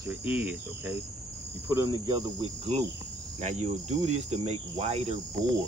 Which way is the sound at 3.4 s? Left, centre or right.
Right.